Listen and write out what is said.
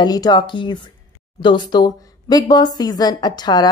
Talkies. दोस्तों, big boss season 18।